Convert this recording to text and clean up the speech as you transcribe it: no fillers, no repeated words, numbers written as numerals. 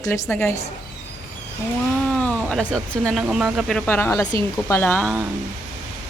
Eclipse na, guys. Wow, alas 8 na ng umaga pero parang alas 5 pa lang.